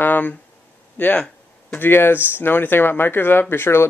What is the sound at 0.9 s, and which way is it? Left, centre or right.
Speech, left.